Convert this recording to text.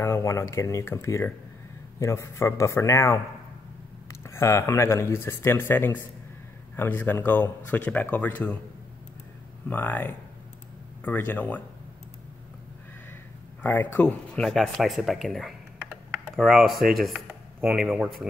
I don't want to get a new computer, you know. But for now, I'm not going to use the stem settings. I'm just going to go switch it back over to my original one. All right, cool. And I got to slice it back in there, or else it just won't even work for